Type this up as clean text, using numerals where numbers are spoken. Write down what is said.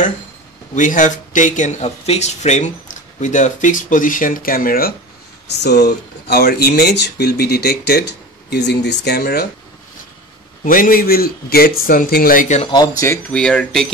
We have taken a fixed frame with a fixed position camera, so our image will be detected using this camera. When we will get something like an object, we are taking